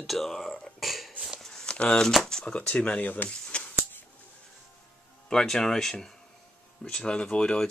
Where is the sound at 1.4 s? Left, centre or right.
Centre.